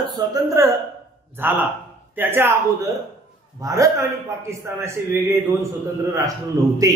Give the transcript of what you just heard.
स्वतंत्र झाला त्याच्या अगोदर भारत आणि पाकिस्तान असे वेगळे दोन स्वतंत्र राष्ट्र नव्हते.